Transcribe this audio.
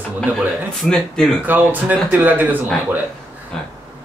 もんね、これ。つねってるんです。顔つねってるだけですもんね、これ。はい。